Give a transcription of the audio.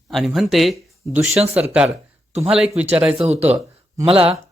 आणि म्हणते, दुष्यंत सरकार, तुम्हाला एक विचारायचं होतं मला.